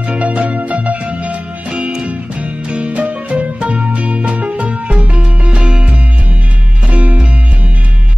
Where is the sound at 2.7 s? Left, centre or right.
Right.